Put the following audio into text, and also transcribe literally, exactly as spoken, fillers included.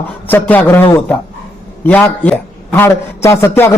सत्याग्रह होता. या महाडचा सत्याग्रह.